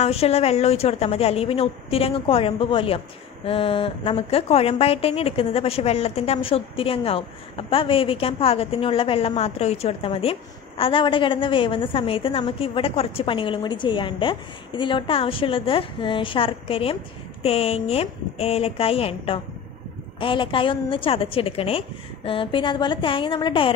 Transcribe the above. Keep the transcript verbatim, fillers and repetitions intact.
ആവശ്യമുള്ള വെള്ളം ഒഴിച്ച് കൊടുത്താൽ മതി. അല്ലെങ്കിൽ പിന്നെ ഒത്തിരി അങ്ങ് കുഴമ്പ് പോലെയാവും. നമുക്ക് കുഴമ്പായിട്ട് തന്നെ എടുക്കുന്നത്, പക്ഷേ വെള്ളത്തിന്റെ അംശം ഒത്തിരി അങ്ങാവും. അപ്പോൾ വേവിക്കാൻ പാകത്തിനുള്ള വെള്ളം മാത്രം ഒഴിച്ച് കൊടുത്താൽ മതി. അതവിടെ കിടന്ന് വേവുന്ന സമയത്ത് നമുക്ക് ഇവിടെ കുറച്ച് പണികളും കൂടി ചെയ്യാണ്ട്. ഇതിലോട്ട് ആവശ്യമുള്ളത് ശർക്കരയും തേങ്ങയും ഏലക്കായാണ് കേട്ടോ. ഏലക്കായ ഒന്ന് ചതച്ചെടുക്കണേ. പിന്നെ അതുപോലെ തേങ്ങ നമ്മൾ ഡയറക്റ്റ്.